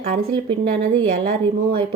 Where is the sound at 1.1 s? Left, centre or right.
Right.